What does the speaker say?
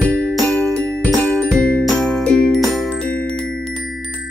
(no speech)